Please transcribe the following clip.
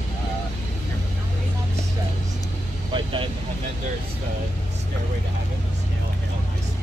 I can't remember what it says. But then there's the Stairway to Heaven, the Snail Hail, My.